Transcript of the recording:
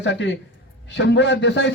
साठी शंभूराज देसाई.